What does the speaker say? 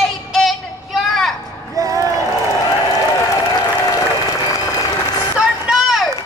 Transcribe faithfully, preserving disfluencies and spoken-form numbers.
In Europe. So no!